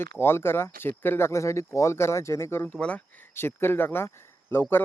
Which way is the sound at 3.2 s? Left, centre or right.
Left.